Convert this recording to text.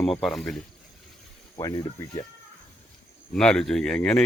നമ്മ പറമ്പിൽ പണിയെടുപ്പിക്കുക. എന്നാലോചിച്ച് നോക്കിയേ, എങ്ങനെ.